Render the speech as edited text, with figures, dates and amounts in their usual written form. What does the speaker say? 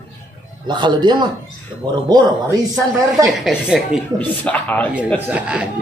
Lah kalau dia mah ya boro-boro warisan Pak RT. Bisa aja, bisa aja.